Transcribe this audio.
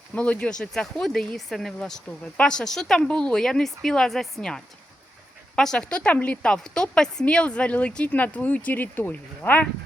Молодіж ця ходить, її все не влаштовує. Паша, що там було? Я не вспіла засняти. Паша, хто там літав? Хто посмів залетіти на твою територію, а?